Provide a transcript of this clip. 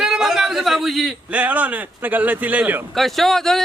મંગાવશે બાબુજી. લે હેડો ને, ગલ્લેથી લઈ લ્યો. કશો વાંધો નહીં.